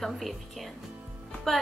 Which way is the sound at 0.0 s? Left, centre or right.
Centre.